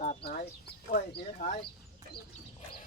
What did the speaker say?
าดหายโอ้ยเหหาย